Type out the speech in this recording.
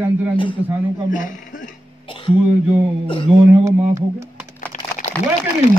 अंदर अंदर किसानों का जो लोन है वो माफ हो गया, हुआ कि नहीं?